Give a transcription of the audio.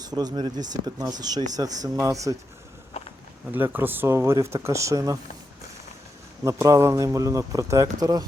В розмірі 215 60 17 для кросоверів така шина. Направлений малюнок протектора.